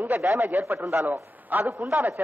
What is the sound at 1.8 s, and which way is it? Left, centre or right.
Speech, right.